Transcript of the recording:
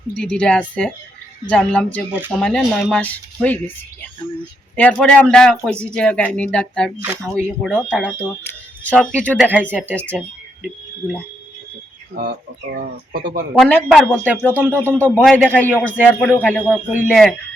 দিদিরা আছে, জানলাম যে বর্তমানে 9 মাস হয়ে গেছে। এরপরে আমরা কইছি যে গাইনি ডাক্তার দেখাও, ইয়ে করো, তারা তো সব কিছু দেখাইছে টেস্টের রিপোর্টগুলা। কতবার? অনেকবার বলতে প্রথম প্রথম তো ভয় দেখাই ইয়ে করছে, এরপরেও খালি কইলে।